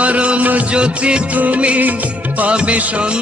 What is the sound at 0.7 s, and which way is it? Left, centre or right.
Music of bollywood, right.